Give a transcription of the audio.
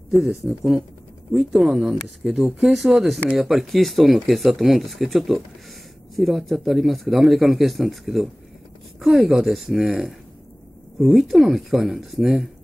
でですね、このウィットナーなんですけど、ケースはですね、やっぱりキーストーンのケースだと思うんですけど、ちょっとシール貼っちゃってありますけど、アメリカのケースなんですけど、機械がですね、これウィットナーの機械なんですね。